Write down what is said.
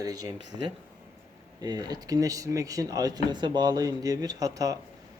Vereceğim size. Etkinleştirmek için iTunes'e bağlayın diye bir hata.